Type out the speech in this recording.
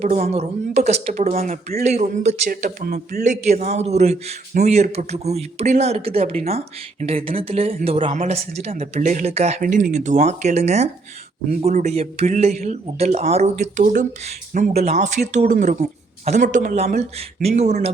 கஷ்டப்படுவாங்க, ரொம்ப கஷ்டப்படுவாங்க. பிள்ளை ரொம்ப சேட்டை பண்ணும், பிள்ளைக்கு ஏதாவது ஒரு நோய் ஏற்பட்டிருக்கும், இப்படிலாம் இருக்குது அப்படின்னா இன்றைய தினத்தில் இந்த ஒரு அமலை செஞ்சுட்டு அந்த பிள்ளைகளுக்காக வேண்டி நீங்கள் துவா கேளுங்க. உங்களுடைய பிள்ளைகள் உடல் ஆரோக்கியத்தோடும் இன்னும் உடல் ஆஃபியத்தோடும் இருக்கும். அது மட்டும் இல்லாமல் நீங்கள் ஒரு